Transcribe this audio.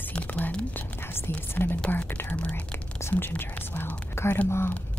Blend. Has the cinnamon bark, turmeric, some ginger as well, cardamom.